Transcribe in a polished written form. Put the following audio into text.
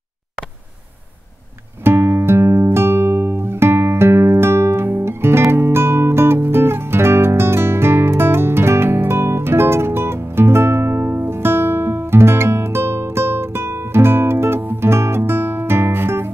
(no speech)